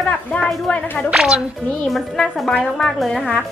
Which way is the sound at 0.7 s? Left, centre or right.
Centre.